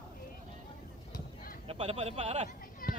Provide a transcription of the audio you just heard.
Dapat, dapat, dapat Aras.